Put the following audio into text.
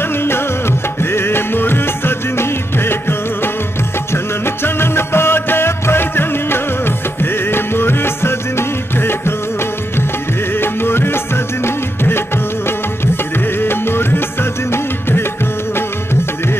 रे मोर सजनी के गाँव, छनन छनन बाजे पैजनिया रे मोर सजनी के गाँव, रे मोर सजनी के गाँव, रे मोर सजनी के गाँव, रे।